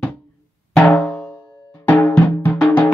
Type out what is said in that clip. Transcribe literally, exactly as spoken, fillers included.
(no speech)